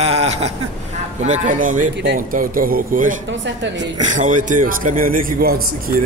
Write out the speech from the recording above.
Como é que é o nome aí? Pontão, eu tô rouco hoje. Pontão sertanejo. Olha o ET, os caminhoneiros que gostam disso aqui, né?